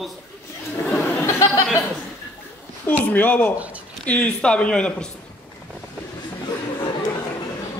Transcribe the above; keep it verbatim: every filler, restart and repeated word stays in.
Uzmi ovo i stavi njoj na prst.